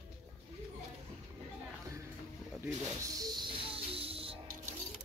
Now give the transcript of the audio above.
Adidas.